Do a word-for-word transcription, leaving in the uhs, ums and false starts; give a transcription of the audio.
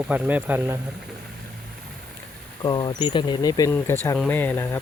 พันธุ์แม่พันธุ์นะครับ ก็ที่ท่านเห็นนี่เป็นกระชังแม่นะครับ